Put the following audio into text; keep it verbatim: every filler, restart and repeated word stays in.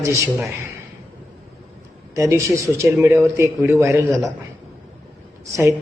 जय शिवराय. त्या दिवशी सोशल मीडियावरती एक व्हिडिओ व्हायरल झाला. साहित्य.